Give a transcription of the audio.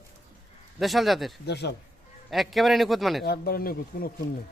দেশাল জাতের? দেশাল। একেবারে নিখুঁত মানের? একবারে নিখুঁত, কোনো খুন নেই।